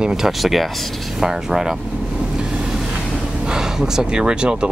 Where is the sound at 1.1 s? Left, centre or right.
Centre.